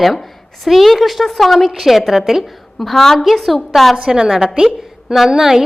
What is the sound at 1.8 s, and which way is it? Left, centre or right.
Speech, centre.